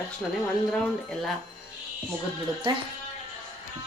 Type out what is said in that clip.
ತಕ್ಷಣವೇ ಒಂದು ರೌಂಡ್ ಎಲ್ಲ ಮುಗಿದ್ಬಿಡುತ್ತೆ.